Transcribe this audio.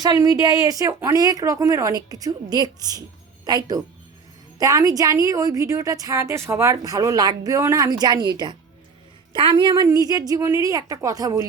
Social মিডিয়ায় এসে অনেক রকমের অনেক কিছু দেখছি, তাই তো। তা আমি জানি ওই ভিডিওটা ছাড়াতে সবার ভালো লাগবেও না, আমি জানি এটা। তা আমি আমার নিজের জীবনেরই একটা কথা বলি।